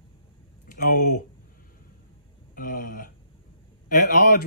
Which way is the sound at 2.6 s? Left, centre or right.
Left.